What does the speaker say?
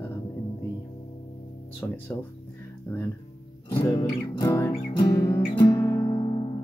in the song itself. And then 7, 9.